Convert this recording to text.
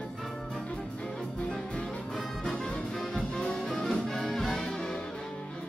(no speech)